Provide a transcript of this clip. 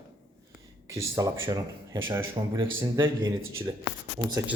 Kristal Abşeron yaşayış kompleksində yeni tikili 18.